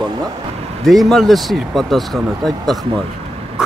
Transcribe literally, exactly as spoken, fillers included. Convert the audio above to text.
Դե հիմա լսիր պատասխանդ, այդ տխմար։